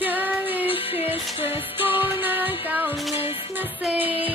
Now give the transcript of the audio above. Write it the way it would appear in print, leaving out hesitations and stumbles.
Cherish his first corner, countless message.